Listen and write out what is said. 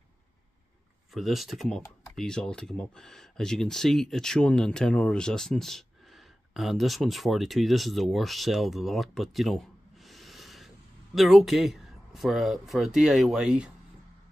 For this to come up, these all to come up. As you can see, it's showing the internal resistance, and this one's 42. This is the worst cell of the lot, but you know, they're okay for a DIY.